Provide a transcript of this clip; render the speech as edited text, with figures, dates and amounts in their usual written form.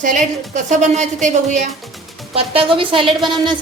Salad कसं बनवायचं ते बघूया. पत्ताकोबी सॅलड बनवण्यासाठी.